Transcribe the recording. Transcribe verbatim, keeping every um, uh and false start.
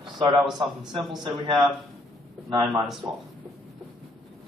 Start out with something simple. Say we have nine minus twelve.